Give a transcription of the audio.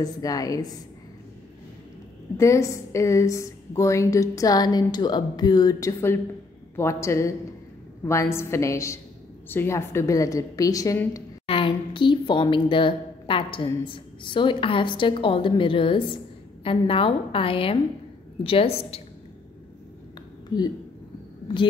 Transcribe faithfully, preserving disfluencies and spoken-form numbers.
Guys, this is going to turn into a beautiful bottle once finished. So you have to be a little patient and keep forming the patterns. So I have stuck all the mirrors and now I am just